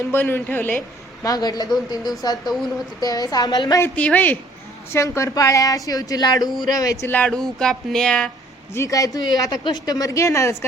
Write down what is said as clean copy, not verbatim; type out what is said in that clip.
बनवून ठेवले. मागडल्या 2-3 दिवसात ऊन होतं त्यावेळेस आम्हाला माहिती होय. शंकरपाळ्या, शेवचे लाडू, रव्याचे लाडू, कापण्या, जी काय तू आता कस्टमर घेणारच.